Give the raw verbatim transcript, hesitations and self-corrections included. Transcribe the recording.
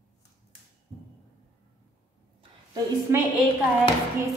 तो इसमें एक आया इसकी।